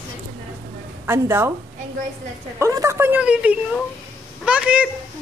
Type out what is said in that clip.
Ano daw? Enggoy's Lechon. Huwag mo takpan yung bibig mo. Bakit?